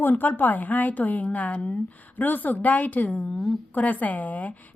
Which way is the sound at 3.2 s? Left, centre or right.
Centre.